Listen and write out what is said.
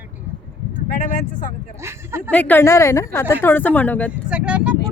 Madam, यांचं स्वागत करा. नाही, करणार आहे ना आता थोडंसं मनोगत. सगळ्यांना.